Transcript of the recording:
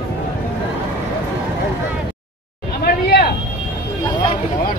अमर भैया।